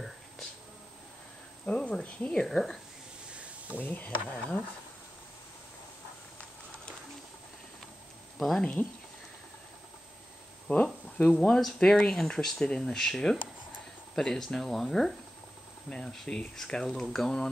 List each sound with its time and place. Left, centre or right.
1.7 s speech: centre
3.3 s a sound: right
3.8 s speech: left
4.3 s speech: centre
8.4 s speech: centre
10.7 s speech: centre